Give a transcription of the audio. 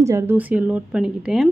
ஜர்தோசியை load பண்ணிக்கிட்டேன்.